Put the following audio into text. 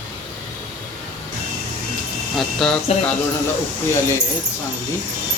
आता कालवणाला उकळी आली आहे चांगली.